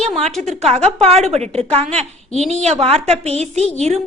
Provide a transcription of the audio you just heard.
மாற்றத்திற்காக பாடுபட்டு இருக்காங்க. இனிய வார்த்தை பேசி இரும்பு.